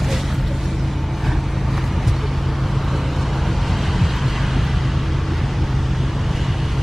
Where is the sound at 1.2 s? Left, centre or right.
Centre.